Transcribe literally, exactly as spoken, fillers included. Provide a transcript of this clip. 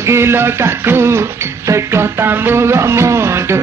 Gila kakku, tekoh tambuh rokmo.